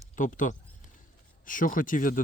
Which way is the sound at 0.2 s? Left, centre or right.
Left.